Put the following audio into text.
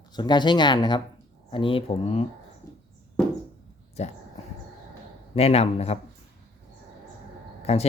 ส่วนการใช้งานนะครับ อันนี้ผม จะ แนะนำนะครับ การใช้